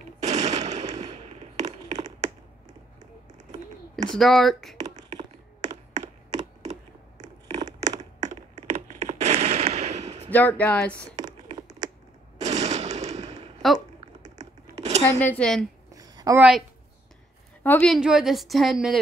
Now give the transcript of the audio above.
It's dark. It's dark, guys. Oh. 10 minutes in. Alright. I hope you enjoyed this 10-minute.